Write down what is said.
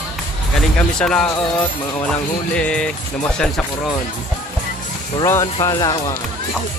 Galing kami sa laot, mga walang huli, namasyal sa Coron. Coron, Palawan.